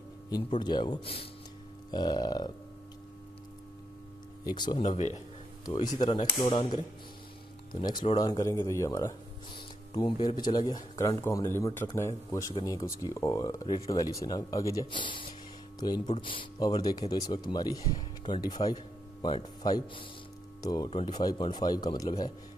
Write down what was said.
Input जो है वो 190 है। तो इसी तरह next load on करें, तो next load on करेंगे तो ये हमारा 2 एम्पेयर पे चला गया। करंट को हमने लिमिट रखना है, कोशिश करनी है कि उसकी रेटेड वैल्यू से ना आगे जाए। तो इनपुट पावर देखें तो इस वक्त हमारी 25.5, तो 25.5 का मतलब है।